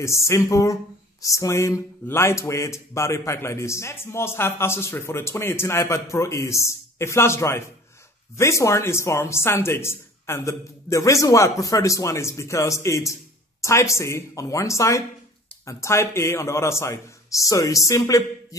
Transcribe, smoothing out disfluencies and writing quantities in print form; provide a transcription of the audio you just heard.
A simple, slim, lightweight battery pack like this. Next must-have accessory for the 2018 iPad Pro is a flash drive. This one is from SanDisk, and the reason why I prefer this one is because it's Type-C on one side and Type A on the other side. So you simply